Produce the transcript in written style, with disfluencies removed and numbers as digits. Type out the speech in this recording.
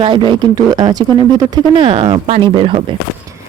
Dry dry কিন্তু চিকেনের ভেতর থেকে না পানি বের হবে।